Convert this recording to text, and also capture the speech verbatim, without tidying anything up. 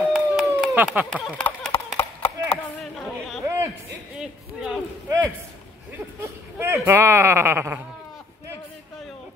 ダメなんや。 X X X。ああ。